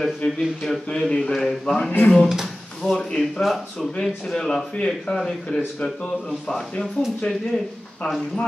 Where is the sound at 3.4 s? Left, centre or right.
Centre.